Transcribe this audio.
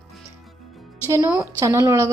ಮುಂಚೆನೂ ಚಾನಲ್ ಒಳಗೆ.